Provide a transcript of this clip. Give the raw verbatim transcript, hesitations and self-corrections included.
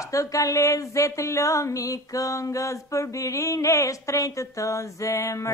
Të ka lezet lëmi këngës për birin e shtrenjtë të zemrës.